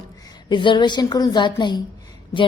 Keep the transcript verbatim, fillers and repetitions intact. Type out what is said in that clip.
Reservation करून जात नाही.